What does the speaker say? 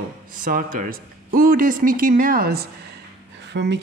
Sockers. Ooh, there's Mickey Mouse. From Mickey.